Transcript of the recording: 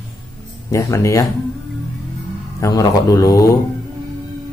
Ya, mandi ya. Aku ngerokok dulu.